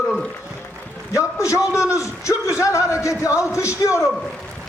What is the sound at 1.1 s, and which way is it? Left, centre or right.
A man's voice, left.